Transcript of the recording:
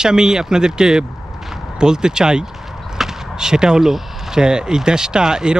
আমি আপনাদেরকে বলতে চাই সেটা হলো যে এই দেশটা।